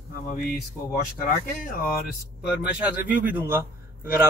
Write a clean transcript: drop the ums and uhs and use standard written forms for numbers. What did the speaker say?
हम अभी इसको वॉश करा के और इस पर मैं शायद रिव्यू भी दूंगा अगर।